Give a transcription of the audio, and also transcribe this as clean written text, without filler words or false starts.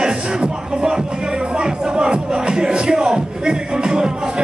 Μάρκο Μάρκο, Μάρκο, Μάρκο, Είναι η κουλτούρα μας.